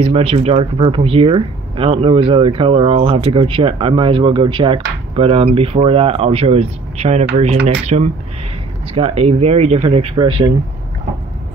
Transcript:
He's much of darker purple here. I don't know his other color. I'll have to go check. I might as well go check. But before that, I'll show his China version next to him. It's got a very different expression.